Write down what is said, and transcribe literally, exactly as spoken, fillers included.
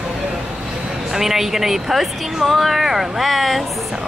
I mean, are you gonna be posting more or less?